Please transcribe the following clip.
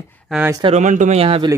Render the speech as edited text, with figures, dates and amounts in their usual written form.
इसका रोमन 2 में यहाँ पे लिख।